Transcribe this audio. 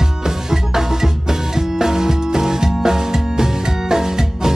(no speech)